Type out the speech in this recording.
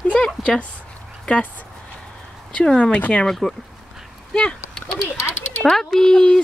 Is it just Gus? Chewing on my camera. Yeah. Okay, I can Puppies.